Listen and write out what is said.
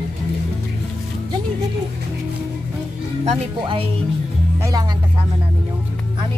Dali, dali. Kami po ay kailangan kasama namin yung aming